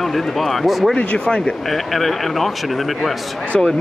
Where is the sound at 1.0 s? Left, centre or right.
Left.